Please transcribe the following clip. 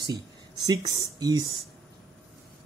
See, 6 is